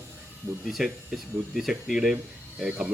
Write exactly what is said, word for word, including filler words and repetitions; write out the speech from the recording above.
ബുദ്ധിശ ബുദ്ധിശക്തിയുടെയും.